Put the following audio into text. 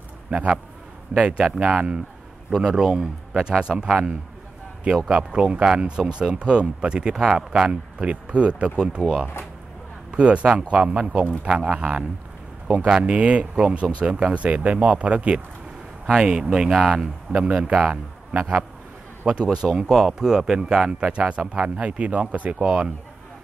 นะครับ ได้จัดงานรณรงค์ประชาสัมพันธ์ เกี่ยวกับโครงการส่งเสริมเพิ่มประสิทธิภาพการผลิตพืชตระกูลถั่ว เพื่อสร้างความมั่นคงทางอาหาร โครงการนี้กรมส่งเสริมการเกษตรได้มอบภารกิจ ให้หน่วยงานดำเนินการนะครับ วัตถุประสงค์ก็เพื่อเป็นการประชาสัมพันธ์ให้พี่น้องเกษตรกร